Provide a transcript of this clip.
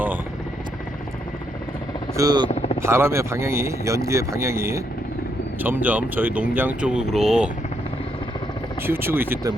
그 바람의 방향이, 연기의 방향이 점점 저희 농장 쪽으로 치우치고 있기 때문에.